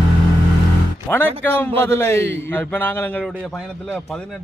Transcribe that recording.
வணக்கம் பதுளை. இப்ப நாங்கள் எங்களுடைய பயணத்துல 18.